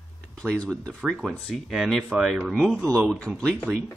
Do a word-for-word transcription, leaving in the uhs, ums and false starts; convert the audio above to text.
It plays with the frequency, and if I remove the load completely,